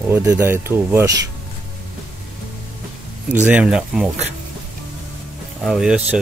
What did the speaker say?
Ovdje da je tu baš zemlja mokra. A osjećaj.